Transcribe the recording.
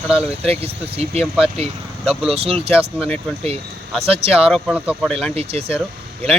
కట్టడాలు వ్యతిరేకిస్తూ CPM party డబ్బులు వసూలు చేస్తుందనేటువంటి అసత్య ఆరోపణలతో కూడా ఇలాంటివి చేశారు.